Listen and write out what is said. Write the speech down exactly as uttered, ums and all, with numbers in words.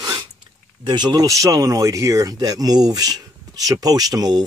There's a little solenoid here that moves, supposed to move.